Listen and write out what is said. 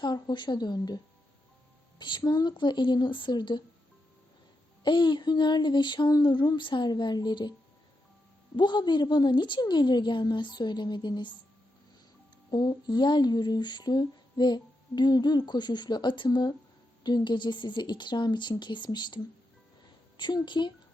Sarhoşa döndü. Pişmanlıkla elini ısırdı. Ey hünerli ve şanlı Rum serverleri! Bu haberi bana niçin gelir gelmez söylemediniz? O yel yürüyüşlü ve düldül koşuşlu atımı dün gece size ikram için kesmiştim. Çünkü